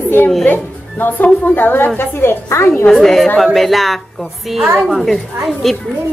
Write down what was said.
Siempre, no, son fundadoras casi de años. De Juan Velasco. Sí, de Juan. Y